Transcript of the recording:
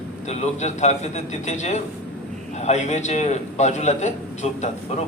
ते लोक जर थकले तर तिथे जे हायवेचे बाजूला ते झोपतात, बरोबर.